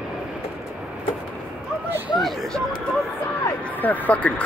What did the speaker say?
Oh my God, it's going both sides. That fucking.